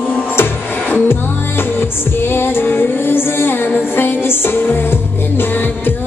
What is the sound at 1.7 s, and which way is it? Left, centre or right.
Music, left.